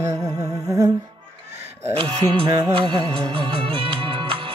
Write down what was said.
Al final.